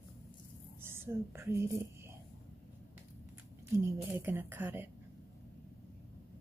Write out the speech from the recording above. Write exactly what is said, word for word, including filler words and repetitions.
So pretty. Anyway, I'm gonna cut it.